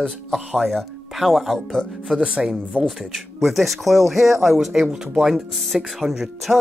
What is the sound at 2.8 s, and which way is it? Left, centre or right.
Speech, right.